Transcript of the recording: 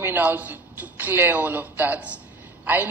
Out to clear all of that. I